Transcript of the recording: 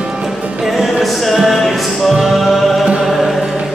Ever satisfied.